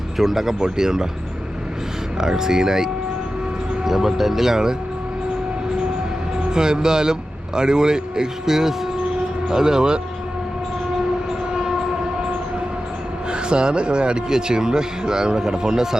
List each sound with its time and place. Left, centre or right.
0.2 s speech: centre
2.1 s a man's voice: centre
6.5 s a man's voice: right
13.3 s a man's voice: right